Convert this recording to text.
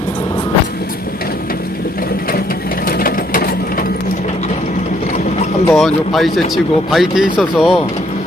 한번 요 바위 제치고 바위 뒤에 있어서.